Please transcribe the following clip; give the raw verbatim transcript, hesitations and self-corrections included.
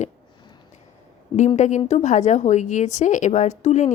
ডিমটা কিন্তু ভাজা হয়ে গিয়েছে, এবার তুলে।